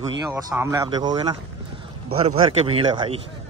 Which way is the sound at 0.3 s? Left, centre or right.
Centre.